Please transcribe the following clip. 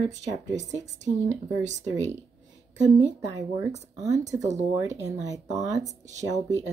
Chapter 16, verse 3. Commit thy works unto the Lord, and thy thoughts shall be